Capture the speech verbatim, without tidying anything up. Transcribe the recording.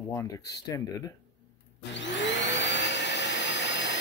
Wand extended.